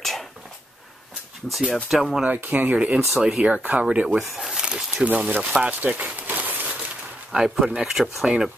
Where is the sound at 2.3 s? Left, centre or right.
Right; by 3.6 s centre.